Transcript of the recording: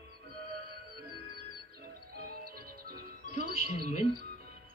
Gosh, Henwyn.